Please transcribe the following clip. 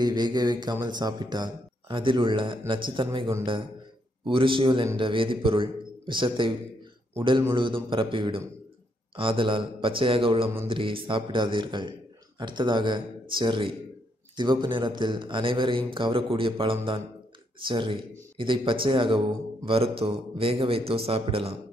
வேக வைக்காமல் சாப்பிட்டால் அதில் உள்ள நச்சுத்தன்மை கொண்ட உருஷியோல் என்ற வேதிப்பொருள் விஷத்தை உடல் முழுவதும் பரப்பிவிடும். ஆதலால் பச்சையாக உள்ள முந்திரியை சாப்பிடாதீர்கள். அடுத்ததாக செர்ரி. சிவப்பு நிறத்தில் அனைவரையும் கவரக்கூடிய பழம்தான் செர்ரி. இதை பச்சையாகவோ வறுத்தோ வேக வைத்தோ சாப்பிடலாம்.